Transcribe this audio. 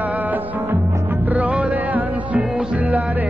Rodean sus lares.